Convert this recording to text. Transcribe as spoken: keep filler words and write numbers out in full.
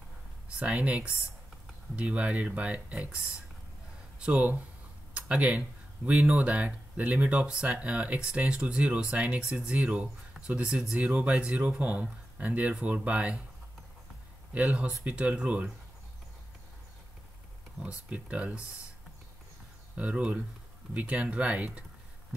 Sin x divided by x. So again we know that the limit of uh, x tends to zero, sin x is zero, so this is zero by zero form, and therefore by L'Hospital rule, Hospital's rule, we can write.